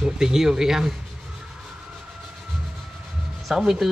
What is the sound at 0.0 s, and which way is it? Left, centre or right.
Speech, centre.